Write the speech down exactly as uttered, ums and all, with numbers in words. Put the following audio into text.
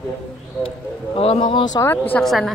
Kalau mau sholat bisa ke sana.